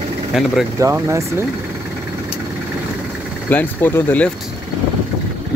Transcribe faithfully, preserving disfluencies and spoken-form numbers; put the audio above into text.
Handbrake down nicely. Blind spot on the left.